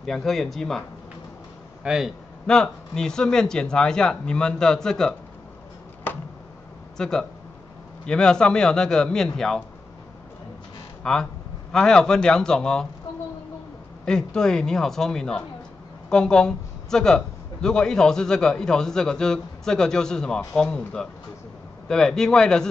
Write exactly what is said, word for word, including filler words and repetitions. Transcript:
两颗眼睛嘛。哎，那你顺便检查一下你们的这个，这个有没有上面有那个面条？啊，它还有分两种哦。公公跟公母。哎，对，你好聪明哦。公公这个如果一头是这个，一头是这个，就是这个就是什么公母的，对不对？另外的是。